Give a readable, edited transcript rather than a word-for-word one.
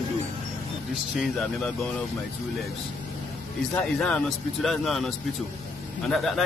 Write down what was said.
Do. These chains have never gone off my two legs. Is that an hospital? That's not an hospital. And that